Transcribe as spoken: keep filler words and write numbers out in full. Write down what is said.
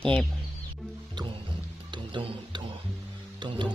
Nhẹp. Tung tung tung tung tung tung.